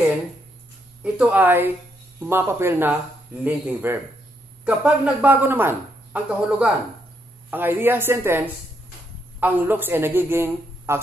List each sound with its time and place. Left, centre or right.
1.0 s a woman's voice: centre